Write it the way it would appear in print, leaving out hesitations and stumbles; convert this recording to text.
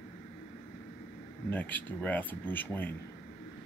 Next, The Wrath of Bruce Wayne.